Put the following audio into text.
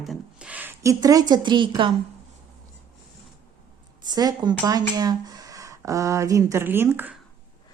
І третя трійка — це компанія Winterlink.